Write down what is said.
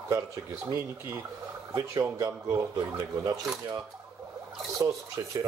Karczek jest miękki, wyciągam go do innego naczynia. Sos przecieram.